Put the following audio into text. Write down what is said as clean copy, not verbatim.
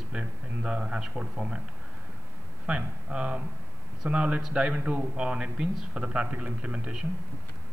Displayed in the hashCode format. Fine. So now let's dive into NetBeans for the practical implementation.